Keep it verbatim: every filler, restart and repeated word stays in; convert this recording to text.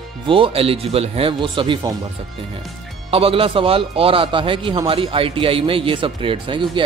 वो एलिजिबल हैं, वो सभी फॉर्म भर सकते हैं। अब अगला सवाल और आता है कि हमारी I T I में ये सब ट्रेड्स हैं, क्योंकि।